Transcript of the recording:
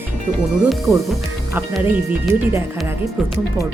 তো অনুরোধ করব, আপনারা এই ভিডিওটি দেখার আগে প্রথম পর্ব।